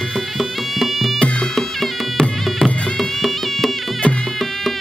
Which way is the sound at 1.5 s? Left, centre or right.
Centre.